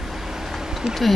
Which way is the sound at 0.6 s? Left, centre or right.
Centre.